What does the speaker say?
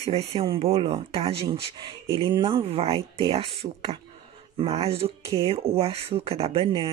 Esse vai ser um bolo, ó, tá, gente? Ele não vai ter açúcar, mais do que o açúcar da banana.